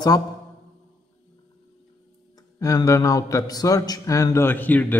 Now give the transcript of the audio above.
WhatsApp, and now tap search, and here